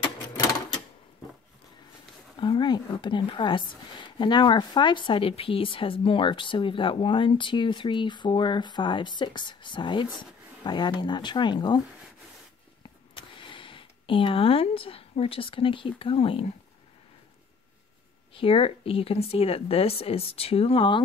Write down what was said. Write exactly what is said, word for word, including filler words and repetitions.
All right, open and press. And now our five-sided piece has morphed. So we've got one, two, three, four, five, six sides by adding that triangle. And we're just gonna keep going. Here you can see that this is too long.